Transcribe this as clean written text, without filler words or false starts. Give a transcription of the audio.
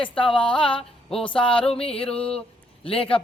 చేస్తావా ఓ సారు మీరు? లేక.